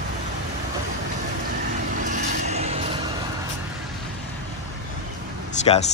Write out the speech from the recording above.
It's got